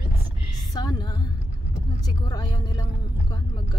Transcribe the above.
Sana, siguro ayaw nilang mag.